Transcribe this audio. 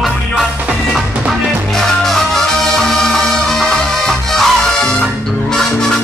Yo a ti te quiero.